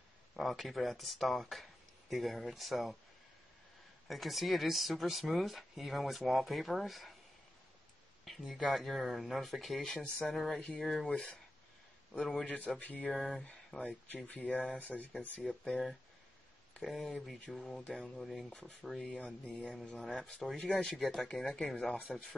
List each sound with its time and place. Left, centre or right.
0.4 s speech: centre
4.1 s speech: centre
8.4 s speech: centre
12.1 s speech: centre
12.7 s speech: left
13.1 s speech: centre
13.4 s speech: left
15.7 s speech: centre
17.7 s speech: centre
18.2 s speech: centre
21.5 s speech: centre